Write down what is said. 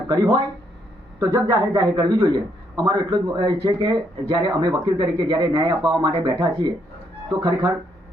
કરી હોય તો જગ જાહેર જાહેર કરવી જોઈએ. અમારો એટલો જ છે કે જ્યારે અમે વકીલ તરીકે જ્યારે ન્યાય અપાવવા માટે બેઠા છીએ તો ખરેખર.